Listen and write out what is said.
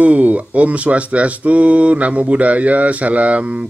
Om Swastiastu, Namo Buddhaya, salam.